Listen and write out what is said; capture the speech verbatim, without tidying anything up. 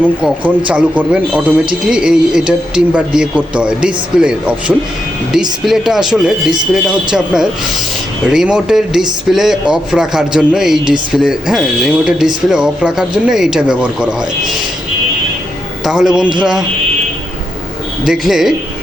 এবং কখন চালু করবেন অটোমেটিকলি এই এটা টিম্বার দিয়ে করতে হয়। ডিসপ্লের অপশন, ডিসপ্লেটা আসলে ডিসপ্লেটা হচ্ছে আপনার রিমোটের ডিসপ্লে অফ রাখার জন্য এই ডিসপ্লে, হ্যাঁ, রিমোটের ডিসপ্লে অফ রাখার জন্য এইটা ব্যবহার করা হয়। তাহলে বন্ধুরা দেখলে।